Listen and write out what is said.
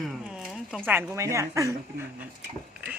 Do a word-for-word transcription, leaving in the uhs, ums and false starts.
อืมสงสารกูไหมเนี่ย ขึ้นมา